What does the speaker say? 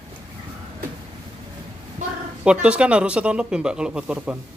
Wedhus kan harus setahun lebih, Mbak, kalau buat korban.